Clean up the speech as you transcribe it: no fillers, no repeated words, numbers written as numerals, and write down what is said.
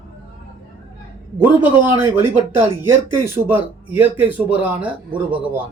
குரு பகவானை வழிபட்டால் இயற்கை சுபரான குரு பகவான்.